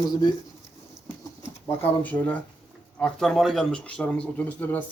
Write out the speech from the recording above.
Bir bakalım şöyle. Aktarmalı gelmiş kuşlarımız. Otobüste biraz.